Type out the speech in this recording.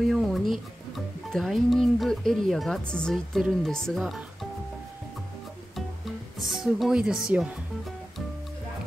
ようにダイニングエリアが続いてるんですが、すごいですよ。